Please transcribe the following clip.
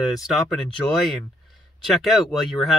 Stop and enjoy and check out while you were